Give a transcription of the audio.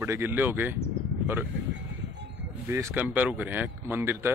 बड़े गिल्ले हो गए और बेस कैंप पर रुक रहे हैं मंदिर तक।